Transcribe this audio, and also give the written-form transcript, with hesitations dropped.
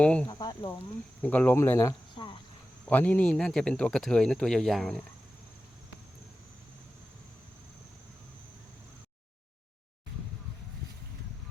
แล้วก็ล้ม มันก็ล้มเลยนะ ใช่ค่ะ อ๋อ นี่น่าจะเป็นตัวกระเทยนะตัวยาวๆเนี่ย